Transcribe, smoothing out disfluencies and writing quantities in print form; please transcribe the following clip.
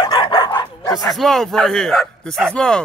This is love right here. This is love.